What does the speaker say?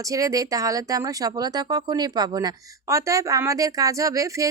ছেড়ে দেই, তাহলে তো আমরা সফলতা কখনোই পাবো না। অতএব আমাদের কাজ হবে।